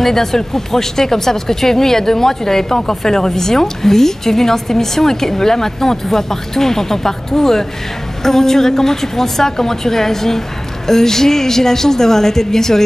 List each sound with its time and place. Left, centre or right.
0.0 s speech: centre